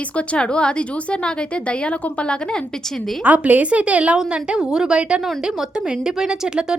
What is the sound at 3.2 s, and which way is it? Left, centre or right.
Speech, right.